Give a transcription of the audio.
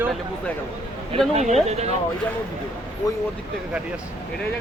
তাহলে বুঝা গেল। এটা নদী, হ্যাঁ? এটা নদী, ওই ওদিক থেকে গাড়ি আসছে।